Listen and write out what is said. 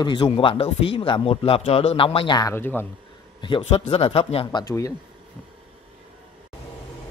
Thì dùng các bạn đỡ phí với cả một lợp cho nó đỡ nóng mái nhà rồi, chứ còn hiệu suất rất là thấp nha, các bạn chú ý đấy.